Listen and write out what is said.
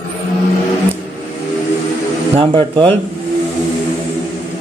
Number 12.